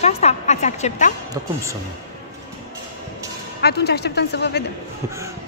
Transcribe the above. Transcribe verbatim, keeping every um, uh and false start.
Asta ați accepta? Dar cum să nu? Atunci așteptăm să vă vedem.